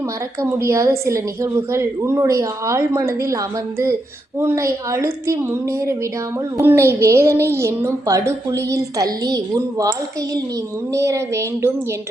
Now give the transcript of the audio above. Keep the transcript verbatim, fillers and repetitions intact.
மறக்க முடியாத சில நிகழ்வுகள் உன்னுடைய ஆழ்மனதில் அமர்ந்து உன்னை அழுத்தி முன்னேற விடாமல் உன்னை வேதனை என்னும் படுகுழியில் தள்ளி உன் வாழ்க்கையில் நீ முன்னேற வேண்டும் என்ற.